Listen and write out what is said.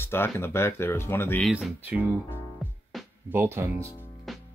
Stock in the back there is one of these and two Boltons.